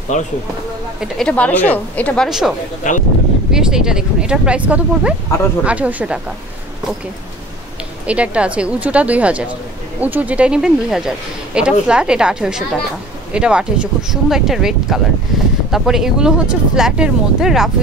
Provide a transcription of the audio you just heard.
1200। এটা 1200, এটা 1200। বেশ, এইটা দেখুন, এটার প্রাইস কত পড়বে? 1800 টাকা। ওকে, এটা একটা আছে, উঁচুটা 2000, উঁচু যেটাই নেবেন 2000। এটা ফ্ল্যাট, এটা 1800 টাকা, এটা 1800। খুব সুন্দর একটা রেড কালার। তারপরে এগুলো হচ্ছে ফ্ল্যাটের মধ্যে রাফ।